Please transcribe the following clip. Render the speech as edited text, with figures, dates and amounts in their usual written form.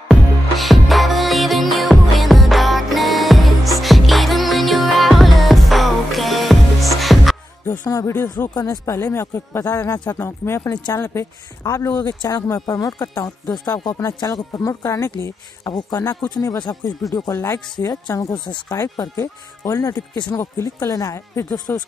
Never leaving you in the darkness, even when you're out of focus. दोस्तों मैं video शुरू करने से पहले मैं आपको बता देना चाहता हूँ कि मैं अपने चैनल पे आप लोगों के चैनल को मैं प्रमोट करता हूँ। दोस्तों आपको अपना चैनल को प्रमोट कराने के लिए आपको करना कुछ नहीं, बस आपको इस वीडियो को like, share, channel को सब्सक्राइब करके ऑल नोटिफिकेशन को क्लिक कर लेना है। फिर दोस्तों।